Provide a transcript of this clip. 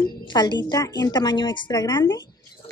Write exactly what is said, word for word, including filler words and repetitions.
Faldita en tamaño extra grande.